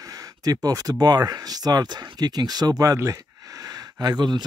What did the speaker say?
Tip of the bar start kicking so badly I couldn't.